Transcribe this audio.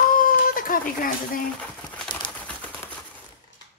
All the coffee grounds in there.